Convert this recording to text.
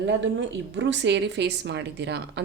ಎಲ್ಲದನ್ನು ಇಬ್ಬರೂ ಸೇರಿ ಫೇಸ್ ಮಾಡಿದ್ದೀರಾ.